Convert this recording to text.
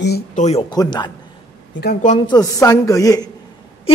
医都有困难。你看，光这3个月。